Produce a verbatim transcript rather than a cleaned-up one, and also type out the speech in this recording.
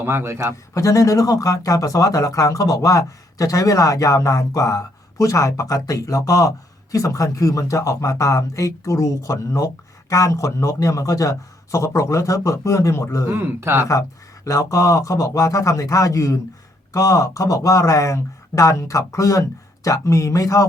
มากเลยครับ เพราะฉะนั้นในเรื่องของการปัสสาวะแต่ละครั้งเขาบอกว่าจะใช้เวลายาวนานกว่าผู้ชายปกติ แล้วก็ที่สำคัญคือมันจะออกมาตามไอ้รูขนนก ก้านขนนกเนี่ยมันก็จะสกปรกแล้วเทอะเปื้อนไปหมดเลย อืมครับ นะครับ แล้วก็เขาบอกว่าถ้าทำในท่ายืน ก็เขาบอกว่าแรงดันขับเคลื่อนจะมีไม่เท่า